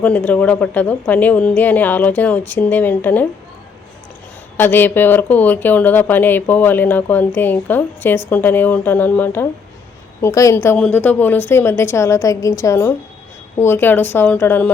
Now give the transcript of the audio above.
నిద్ర కూడా పట్టదు. పని ఉంది అనే ఆలోచన వచ్చిందే వెంటనే అది అయిపోయే వరకు ఊరికే ఉండదు. ఆ పని అయిపోవాలి నాకు అంతే, ఇంకా చేసుకుంటూనే ఉంటాను అనమాట. ఇంకా ఇంతకు ముందుతో పోలిస్తే ఈ మధ్య చాలా తగ్గించాను. ఊరికే అడుస్తూ ఉంటాడు అనమాట.